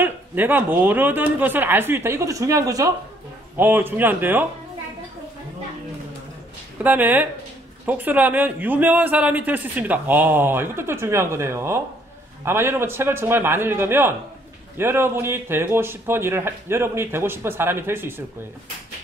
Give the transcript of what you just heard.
내가 모르던 것을 알 수 있다. 이것도 중요한 거죠? 중요한데요. 그 다음에 독서를 하면 유명한 사람이 될 수 있습니다. 이것도 또 중요한 거네요. 아마 여러분 책을 정말 많이 읽으면 여러분이 되고 싶은 사람이 될 수 있을 거예요.